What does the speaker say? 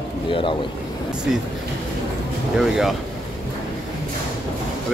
The other way. See, here we go.